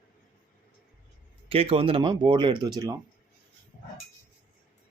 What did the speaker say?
கேக்கை வந்து நம்ம போர்டில் எடுத்து வச்சிடலாம்.